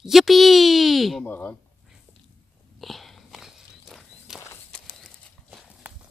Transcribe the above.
Yippie! Gehen wir mal ran.